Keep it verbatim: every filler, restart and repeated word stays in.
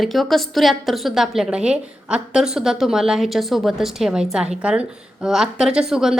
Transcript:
किंवा कस्तुरी अत्तरसुद्धा आपल्याकडे आहे. अत्तरसुद्धा तुम्हाला ह्याच्यासोबतच ठेवायचं आहे, कारण अत्तराच्या सुगंध.